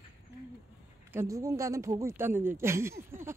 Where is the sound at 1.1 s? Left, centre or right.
Centre.